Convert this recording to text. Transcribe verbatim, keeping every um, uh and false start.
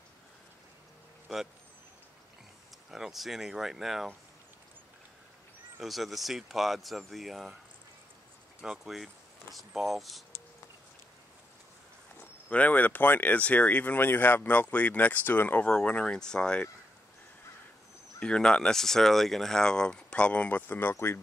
But I don't see any right now. Those are the seed pods of the uh, milkweed, those balls. But anyway, the point is here, even when you have milkweed next to an overwintering site, you're not necessarily gonna have a problem with the milkweed.